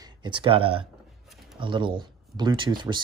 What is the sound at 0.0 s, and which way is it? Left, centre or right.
Speech, centre.